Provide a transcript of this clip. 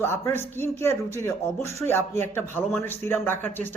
তো আপনার skin care রুটিনে অবশ্যই আপনি একটা ভালো মানের সিরাম রাখার চেষ্টা।